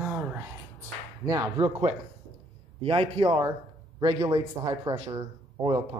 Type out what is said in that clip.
All right, now real quick, the IPR regulates the high pressure oil pump.